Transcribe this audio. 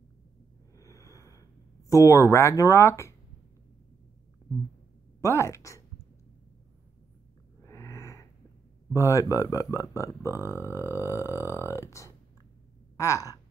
Thor Ragnarok. But